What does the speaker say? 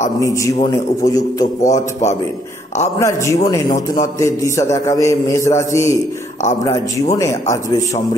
আপনি জীবনে উপযুক্ত পথ পাবেন। আপনার জীবনে নতুনত্বের দিশা দেখাবে মেষ রাশি। আপনার জীবনে আসবে সমৃদ্ধি।